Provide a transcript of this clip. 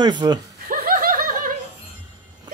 Knife.